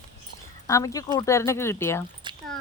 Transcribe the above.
അമ്മയ്ക്ക് കൂട്ടുകാരനൊക്കെ കിട്ടിയാ?